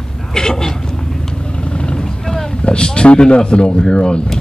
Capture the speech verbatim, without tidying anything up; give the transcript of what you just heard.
That's two to nothing over here on.